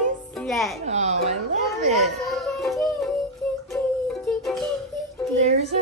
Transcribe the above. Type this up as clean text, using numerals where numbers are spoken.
Yes. Oh, I love it. There's a